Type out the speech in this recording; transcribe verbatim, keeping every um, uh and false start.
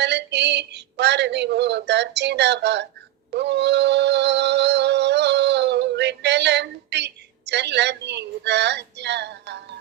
పలికి వారిని ఓదార్చినవా. ఓ వెన్నెలంటి చల్లని రాజా.